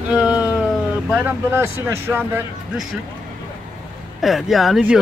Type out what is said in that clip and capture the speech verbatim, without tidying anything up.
Ee, bayram dolayısıyla şu anda düşük. Evet, yani diyor.